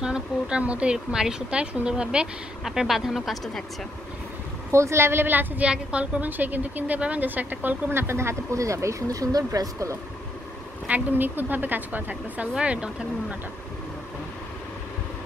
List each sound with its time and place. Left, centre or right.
0.0 s a woman's voice: centre
4.6 s a woman's voice: right
10.9 s a woman's voice: right